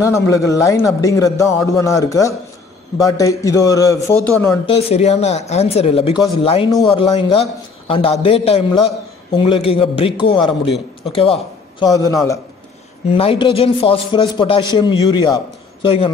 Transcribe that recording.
நம்மளுக்கு லைன் அப்படிங்கிறது தான் ஆட் ஒன்னாக இருக்குது. பட் இது ஒரு ஃபோர்த் ஒன் வந்துட்டு சரியான ஆன்சர் இல்லை. Because லைனும் வரலாம் இங்கே, அண்ட் அதே டைமில் உங்களுக்கு இங்கே பிரிக்கும் வர முடியும். ஓகேவா? ஸோ அதனால் nitrogen, phosphorus, potassium, urea. So இங்கே.